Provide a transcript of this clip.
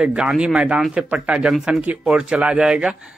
गांधी मैदान से पटना जंक्शन की ओर चला जाएगा।